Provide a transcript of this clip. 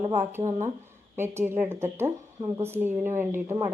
ബാക്കി വന്ന മെറ്റീരിയൽ എടുത്തിട്ട് നമുക്ക് സ്ലീവിന് വേണ്ടിയിട്ട്.